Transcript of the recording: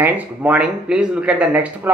Friends, good morning. Please look at the next problem.